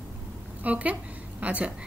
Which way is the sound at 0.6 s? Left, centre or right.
Centre.